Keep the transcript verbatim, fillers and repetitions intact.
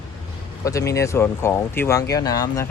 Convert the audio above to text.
ก็จะมีในส่วนของที่วางแก้วน้ำนะ